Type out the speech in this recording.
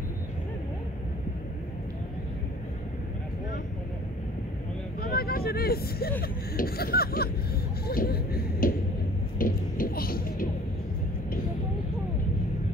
Oh my gosh, it is.